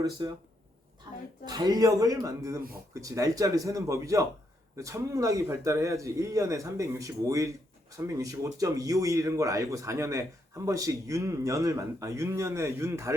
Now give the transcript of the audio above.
그랬어요? 달력을 만드는 법. 그치, 날짜를 세는 법이죠. 천문학이 발달해야지 1년에 365일, 365.251 이런 걸 알고 4년에 한 번씩 윤년에 윤달을.